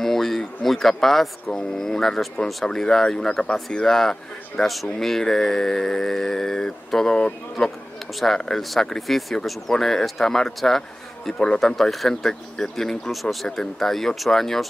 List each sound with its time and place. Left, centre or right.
0.0 s speech: centre
11.7 s speech: centre